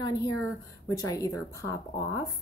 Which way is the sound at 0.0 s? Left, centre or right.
Centre.